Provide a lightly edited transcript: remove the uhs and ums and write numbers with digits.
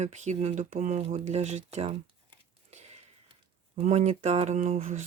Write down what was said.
Необхідну допомогу для життя, гуманітарну.